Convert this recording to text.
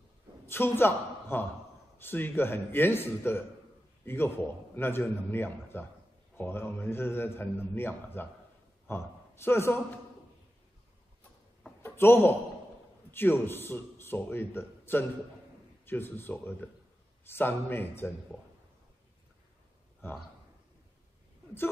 粗糙哈，是一个很原始的一个火，那就能量嘛，是吧？火我们是在谈能量嘛，是吧？啊，所以说，拙火就是所谓的真火，就是所谓的三昧真火啊。这个。